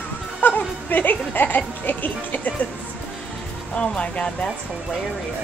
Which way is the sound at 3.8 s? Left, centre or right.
Left.